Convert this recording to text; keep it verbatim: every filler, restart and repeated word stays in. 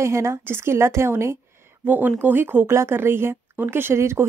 हैं ना, जिसकी लत है उन्हें, वो उनको ही खोखला कर रही है, उनके शरीर को।